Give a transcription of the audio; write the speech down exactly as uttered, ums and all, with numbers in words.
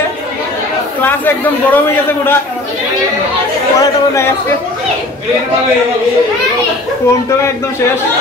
Class একদম গরম হয়ে গেছে পুরা, পড়া টড়া নাই আজকে, ফোন টোন একদম শেষ।